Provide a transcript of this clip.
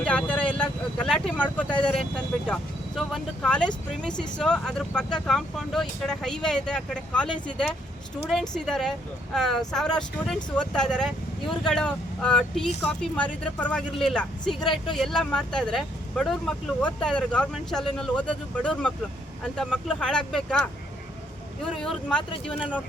ಆ ಥರ ಎಲ್ಲ ಗಲಾಟೆ ಮಾಡ್ಕೋತಾ ಇದ್ದಾರೆ ಅಂತ ಅಂದ್ಬಿಟ್ಟು. ಸೊ ಒಂದು ಕಾಲೇಜ್ ಪ್ರಿಮಿಸಿಸು, ಅದ್ರ ಪಕ್ಕ ಕಾಂಪೌಂಡು, ಈ ಕಡೆ ಹೈವೇ ಇದೆ, ಆ ಕಡೆ ಕಾಲೇಜ್ ಇದೆ, ಸ್ಟೂಡೆಂಟ್ಸ್ ಇದ್ದಾರೆ, ಸಾವಿರಾರು ಸ್ಟೂಡೆಂಟ್ಸ್ ಓದ್ತಾ ಇದ್ದಾರೆ. ಇವ್ರುಗಳು ಟೀ ಕಾಫಿ ಮಾರಿದ್ರೆ ಪರವಾಗಿರ್ಲಿಲ್ಲ, ಸಿಗರೇಟು ಎಲ್ಲ ಮಾರ್ತಾ ಇದ್ದಾರೆ. ಬಡವ್ರ ಮಕ್ಕಳು ಓದ್ತಾ ಇದ್ದಾರೆ, ಗೌರ್ಮೆಂಟ್ ಶಾಲೆನಲ್ಲಿ ಓದೋದು ಬಡವ್ರ ಮಕ್ಕಳು. ಅಂತ ಮಕ್ಕಳು ಹಾಳಾಗ್ಬೇಕಾ? ಇವ್ರದ್ದು ಮಾತ್ರ ಜೀವನ ನೋಡ್ಕೊಂಡು.